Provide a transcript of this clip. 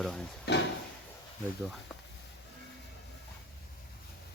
કરવાની છે. જો.